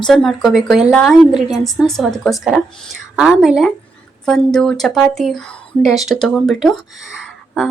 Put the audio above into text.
Observe ಮಾಡ್ಕೋಬೇಕು ಎಲ್ಲ ಇಂಗ್ರೀಡಿಯೆಂಟ್ಸ್ನ. So ಅದಕ್ಕೋಸ್ಕರ ಆಮೇಲೆ ಒಂದು ಚಪಾತಿ ಉಂಡೆ ಅಷ್ಟು ತೊಗೊಂಡ್ಬಿಟ್ಟು.